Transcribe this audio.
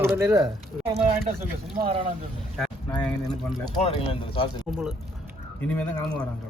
நான் எனக்கு பண்ணல. ஃபோன் அடிக்கலாம் இந்த சார்ஜ். இனிமேல் தான் கிளம்ப வராங்க.